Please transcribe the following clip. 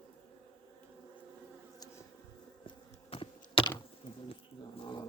Üst tuzağını alalım.